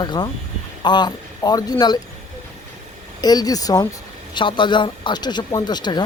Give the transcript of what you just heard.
টাকা। আর original LG sons 7850 টাকা।